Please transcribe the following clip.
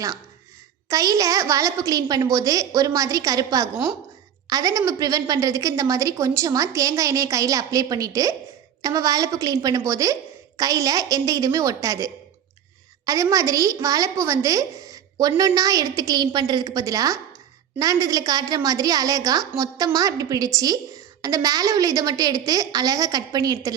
கையில் வாழைப்பூ க்ளீன் பண்ணும்போது ஒரு மாதிரி கருப்பாகும். அதை நம்ம ப்ரிவென்ட் பண்ணுறதுக்கு இந்த மாதிரி கொஞ்சமாக தேங்காய் எண்ணெயை கையில் அப்ளை பண்ணிவிட்டு நம்ம வாழைப்பூ க்ளீன் பண்ணும்போது கையில் எந்த இதுவுமே ஒட்டாது. அதே மாதிரி வாழைப்பூ வந்து ஒன்று ஒன்றா எடுத்து க்ளீன் பண்ணுறதுக்கு பதிலாக நான் இந்த இதில் காட்டுற மாதிரி அழகாக மொத்தமாக இப்படி பிடிச்சி அந்த மேலே உள்ள இதை மட்டும் எடுத்து அழகாக கட் பண்ணி எடுத்துடலாம்.